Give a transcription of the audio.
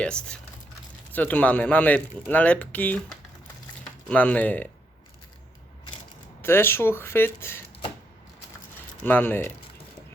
Jest. Co tu mamy? Mamy nalepki. Mamy też uchwyt. Mamy.